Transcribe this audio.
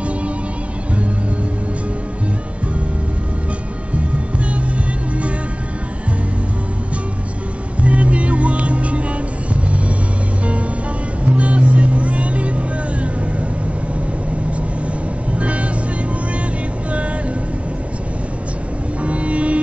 Nothing really matters. Anyone can see. Nothing really matters. Nothing really matters to me.